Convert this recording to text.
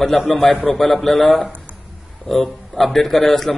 मधलं आपलं my profile आपल्याला अपडेट करायचं असलं.